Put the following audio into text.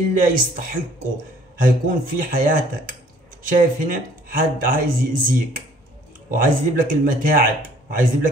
لا يستحقه هيكون في حياتك. شايف هنا حد عايز يأذيك وعايز يجيب لك المتاعب وعايز يجيب لك.